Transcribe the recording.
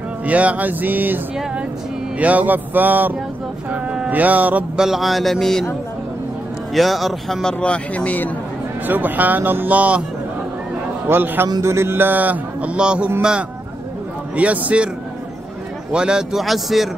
Ya Aziz. Ya Aziz. Ya Ghaffar. Ya Ghaffar. Ya Rabbal Alamin. Ya Arhamar Rahimin. Subhanallah walhamdulillah. Allahumma yassir wa la tu'assir.